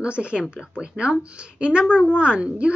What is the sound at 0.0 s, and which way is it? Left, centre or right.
A woman's voice, right.